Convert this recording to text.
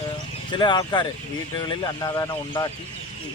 ചില ആൾക്കാർ വീടുകളിൽ അന്നദാനം ഉണ്ടാക്കി.